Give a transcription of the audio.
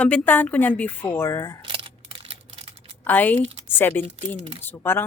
Ang bintahan ko niyan before ay 17. So, parang